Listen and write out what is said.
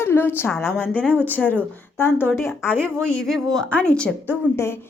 చాలా మందినే వచ్చారు. దాంతో అవివు ఇవివు అని చెప్తూ ఉంటే.